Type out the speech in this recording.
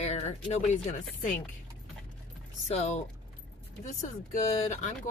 Nobody's gonna sink. So this is good.